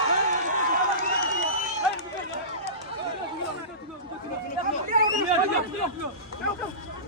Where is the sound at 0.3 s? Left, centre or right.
Right.